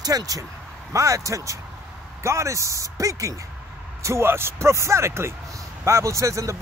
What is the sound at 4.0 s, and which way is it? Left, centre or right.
A man's voice, right.